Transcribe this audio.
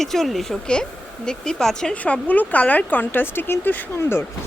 46, ওকে, দেখতেই পাচ্ছেন সবগুলো কালার কন্ট্রাস্টই কিন্তু সুন্দর।